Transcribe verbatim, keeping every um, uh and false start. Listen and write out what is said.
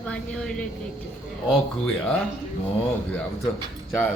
많이 흘리게 해주세요. 어 그거야? 어 그래 아무튼 자.